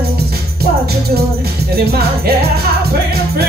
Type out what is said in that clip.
What you doing? And in my hair I paint a